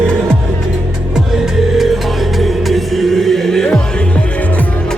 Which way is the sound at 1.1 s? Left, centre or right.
Centre.